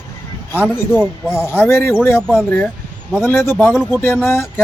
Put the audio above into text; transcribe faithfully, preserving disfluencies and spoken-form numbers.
ಹಾನ ಇದು ಹಾವೇರಿ ಹೋಳಿ ಹಬ್ಬ ಅಂದರೆ ಮೊದಲನೇದು ಬಾಗಲಕೋಟೆಯನ್ನು.